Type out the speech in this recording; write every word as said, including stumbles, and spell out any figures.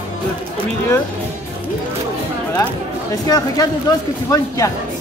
Au milieu. Voilà. Est-ce que, regarde dedans, est-ce que tu vois une carte?